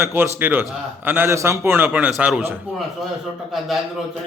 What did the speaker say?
Course કર્યો છે અને આજે સંપૂર્ણપણે સારું છે. સંપૂર્ણ 100% દાદરો ચડી.